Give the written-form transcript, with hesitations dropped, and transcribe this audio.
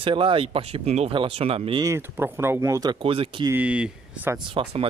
Sei lá, e partir para um novo relacionamento, procurar alguma outra coisa que satisfaça mais.